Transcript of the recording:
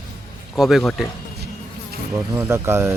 কবে ঘটে? ঘটনাটা?